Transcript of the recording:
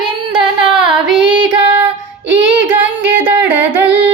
ನಾವೀಗ ಈ ಗಂಗೆ ದಡದಲ್ಲಿ.